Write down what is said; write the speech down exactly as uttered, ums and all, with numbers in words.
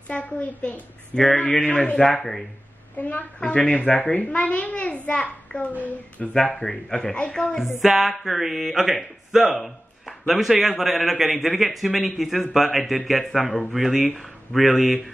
Zachary Banks. Your your name is Zachary. They're not Is your name Zachary? My name is Zachary. Zachary. Okay. I go with Zachary. Okay, so let me show you guys what I ended up getting. Didn't get too many pieces, but I did get some really, really,